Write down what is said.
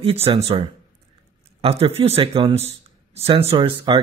Each sensor. After a few seconds, sensors are